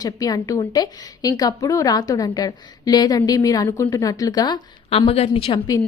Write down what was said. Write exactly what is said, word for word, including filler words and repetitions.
చెప్పి అంటూ ఉంటే ఇంకప్పుడు రాథోడ్ అంటాడు, లేదండి మీరు అనుకుంటున్నట్లుగా అమ్మగారిని చంపింది.